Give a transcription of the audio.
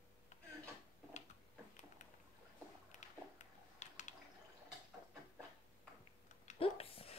Oops.